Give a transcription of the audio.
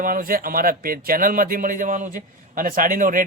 જવાનું છે, અમારા ચેનલમાંથી મળી જવાનું છે અને સાડીનો રેટ.